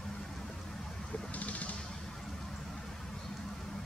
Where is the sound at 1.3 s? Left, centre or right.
Left.